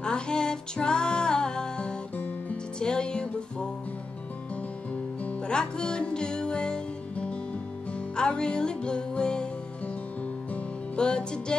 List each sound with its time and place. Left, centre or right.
0.0 s music: centre
5.5 s music: centre
11.0 s music: centre